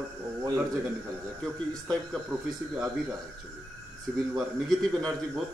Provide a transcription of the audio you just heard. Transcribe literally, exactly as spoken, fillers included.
वही हर जगह निकल जाए, क्योंकि इस टाइप का प्रोफेसी भी आ भी रहा है actually. Civil war, negative energy बहुत।